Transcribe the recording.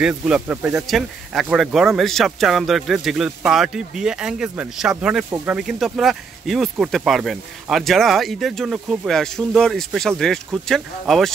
ড্রেসগুলো আপনারা পেয়ে যাচ্ছেন একবারে গরমের সবচেয়ে আরামদায়ক ড্রেস, যেগুলো পার্টি, বিয়ে, এঙ্গেজমেন্ট সব ধরনের প্রোগ্রামে কিন্তু আপনারা ইউজ করতে পারবেন। আর যারা ঈদের জন্য খুব সুন্দর স্পেশাল ড্রেস খুঁজছেন অবশ্যই।